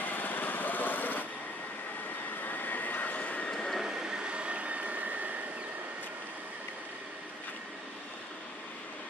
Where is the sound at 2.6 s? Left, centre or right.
Left.